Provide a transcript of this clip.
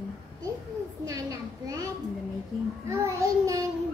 This is not a bread. In the making. Oh, and then.